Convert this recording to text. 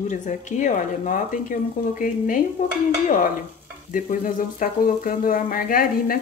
Aqui, olha, notem que eu não coloquei nem um pouquinho de óleo. Depois nós vamos estar colocando a margarina.